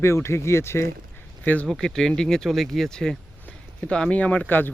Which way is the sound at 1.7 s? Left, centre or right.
Centre.